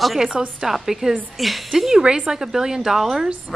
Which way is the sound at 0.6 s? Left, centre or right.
Centre.